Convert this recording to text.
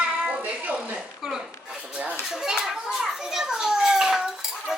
내게 없네. 그런. 뭐야?